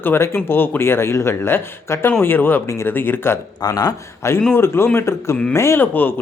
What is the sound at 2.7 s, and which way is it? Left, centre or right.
Speech, left.